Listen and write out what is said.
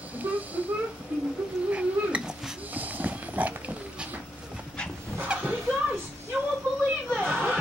You guys, you won't believe this!